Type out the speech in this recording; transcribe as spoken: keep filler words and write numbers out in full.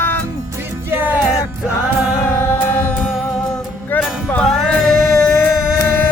ง คิดแยกทาง กันไป